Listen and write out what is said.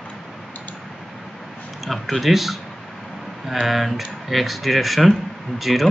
up to this, and x direction 0.